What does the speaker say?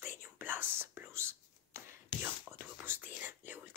Titanium Plus Plus. Io ho due bustine, le ultime.